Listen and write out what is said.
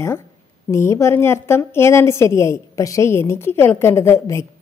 നീ പറഞ്ഞ അർത്ഥം ഏതാണ്ട് ശരിയായി. പക്ഷേ എനിക്ക് കേൾക്കേണ്ടത്.